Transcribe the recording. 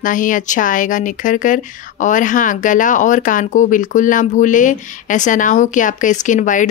उतना ही अच्छा आएगा निखर कर। और हाँ, गला और कान को बिल्कुल ना भूले, ऐसा ना हो कि आपका स्किन वाइट।